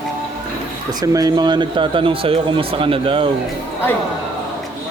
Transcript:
Kasi may mga nagtatanong sa'yo, kumusta ka na daw? Ay!